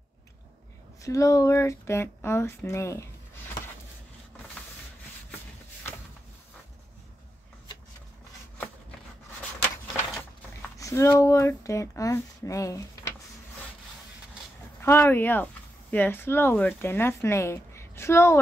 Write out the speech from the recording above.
Slower than a snail. Slower than a snail. Hurry up, you're slower than a snail. Slower.